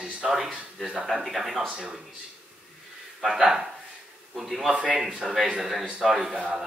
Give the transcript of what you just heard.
Històrics des de pràcticament el seu inici. Per tant, continua fent serveis de tren històric a la